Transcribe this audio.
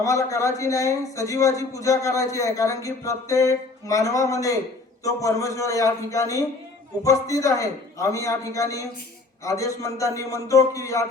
आम्हाला करायची नाही, सजीवाची पूजा करायची आहे, कारण की प्रत्येक मानवामध्ये तो परमेश्वर या ठिकाणी उपस्थित आहे. आम्ही या ठिकाणी आदेश म्हणताना म्हणतो की या.